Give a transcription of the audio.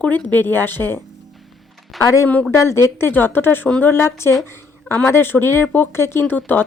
কুড়িত বেরিয়ে আসে। আর এই মুগ ডাল দেখতে যতটা সুন্দর লাগছে, আমাদের শরীরের পক্ষে কিন্তু।